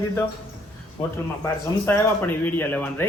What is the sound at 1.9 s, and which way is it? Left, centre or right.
Speech, centre.